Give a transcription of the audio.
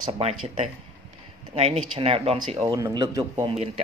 សប្បាយចិត្តទេ?ថ្ងៃនេះ Channel Don CO នឹងលើកយកព័ត៌មាន។